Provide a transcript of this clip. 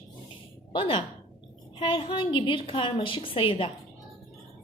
Bana herhangi bir karmaşık sayıda.